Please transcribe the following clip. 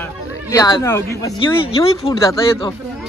यार यूं ही फूट जाता है ये तो।